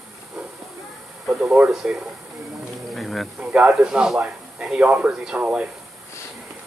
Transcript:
But the Lord is faithful. Amen. And God does not lie. And He offers eternal life.